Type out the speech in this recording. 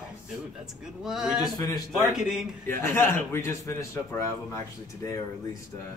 Dude, that's a good one. We just finished marketing. Yeah, we just finished up our album actually today, or at least.